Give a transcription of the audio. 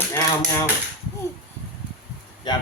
ไม่เอา ไม่เอา